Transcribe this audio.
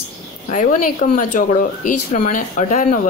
આવ્યો ને એકમમાં ચોકડો? એ જ પ્રમાણે 18નો.